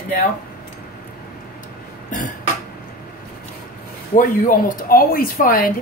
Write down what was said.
Now, what you almost always find